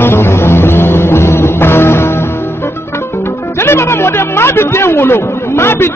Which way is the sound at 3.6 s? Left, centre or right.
Left.